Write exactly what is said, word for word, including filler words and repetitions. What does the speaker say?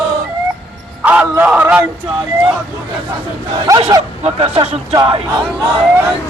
আল্লাহর আইন চাই, সৎ লোকের শাসন চাই।